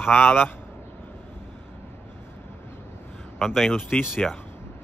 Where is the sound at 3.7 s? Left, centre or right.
Left.